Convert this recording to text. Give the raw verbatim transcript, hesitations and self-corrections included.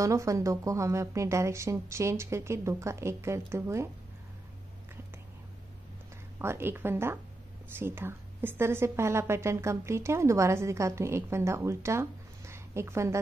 दोनों फंदों को हमें अपनी डायरेक्शन चेंज करके दो का एक करते हुए कर देंगे और एक फंदा सीधा। इस तरह से पहला पैटर्न कंप्लीट है। मैं दोबारा से दिखाती हूँ। एक फंदा उल्टा, एक फंदा।